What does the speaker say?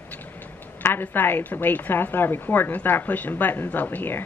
I decided to wait till I start recording and start pushing buttons over here.